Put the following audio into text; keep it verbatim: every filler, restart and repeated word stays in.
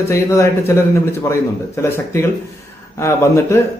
ചെയ്യുന്നതായിട്ട് ചിലരെന്നെ വിളിച്ച് പറയുന്നുണ്ട്. ചില ശക്തികൾ ആ, വന്നിട്ട്.